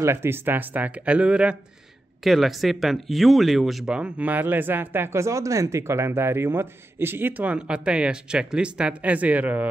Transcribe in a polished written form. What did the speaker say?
Letisztázták előre. Kérlek szépen, júliusban már lezárták az adventi kalendáriumot, és itt van a teljes checklist, tehát ezért.